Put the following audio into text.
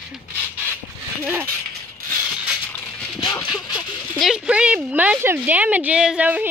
There's pretty much of damages over here.